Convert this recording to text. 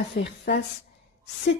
À faire face, c'est